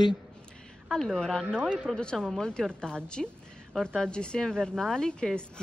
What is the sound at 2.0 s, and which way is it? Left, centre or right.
A woman's voice, left.